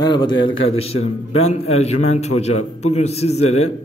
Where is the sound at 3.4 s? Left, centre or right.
Left.